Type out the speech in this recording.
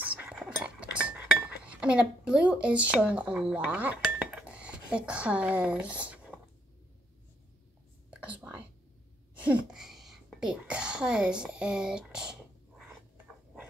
Perfect. I mean, the blue is showing a lot because why? Because it